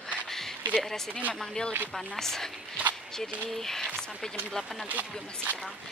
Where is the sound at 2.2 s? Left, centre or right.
Centre.